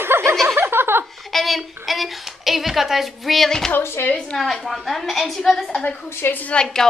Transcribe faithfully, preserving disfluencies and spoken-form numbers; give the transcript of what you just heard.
And then, and then, and then Eva got those really cool shoes, and I like want them. And she got this other cool shoe to like go.